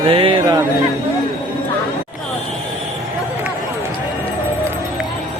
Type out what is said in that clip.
Radhe Radhe.